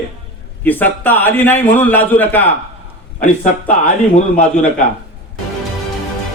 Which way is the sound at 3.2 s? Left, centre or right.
Left.